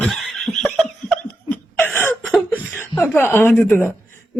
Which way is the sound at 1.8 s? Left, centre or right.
Left.